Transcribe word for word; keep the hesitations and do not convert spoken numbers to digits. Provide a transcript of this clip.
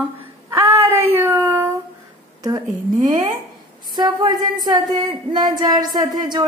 આ રહ્યું. તો એને સફરજન સાથેના ઝાડ સાથે જોડ.